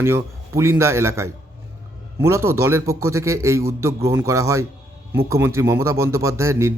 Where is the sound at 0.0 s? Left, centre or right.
Centre.